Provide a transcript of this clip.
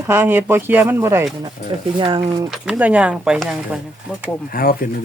หาเห็ดบ่เคลียร์มันบ่ได้นั่นน่ะก็สิย่างมีแต่ย่างไปย่างไปบ่กลม หาว่าเป็น